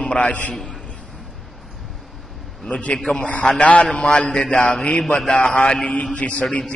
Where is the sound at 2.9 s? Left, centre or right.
Left.